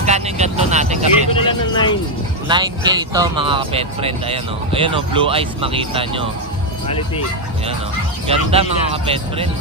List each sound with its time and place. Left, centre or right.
0.0 s vehicle: centre
1.5 s speech: centre
2.4 s speech: centre
8.3 s speech: centre